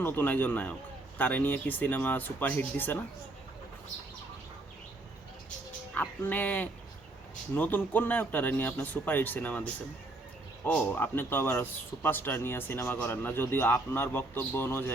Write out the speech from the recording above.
নতুন একজন নায়ক, তারে নিয়ে কি সিনেমা সুপারহিট দিছে না? আপনি নতুন কোন নায়কটারে নিয়ে আপনি সুপারহিট সিনেমা দিছেন? ও, আপনি তো আবার সুপারস্টার নিয়ে সিনেমা করেন না, যদিও আপনার বক্তব্য অনুযায়ী।